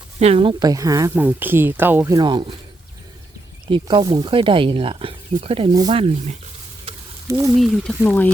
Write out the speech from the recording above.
ย่างลงไปหาหม่องขี้เก่าพี่น้อง ขี้เก่าหม่องเคยได้นั่นล่ะ มันเคยได้มื้อวานนี่แหม โอ้ มีอยู่จักหน่อย